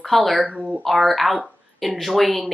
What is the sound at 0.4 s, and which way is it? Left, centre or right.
Speech, right.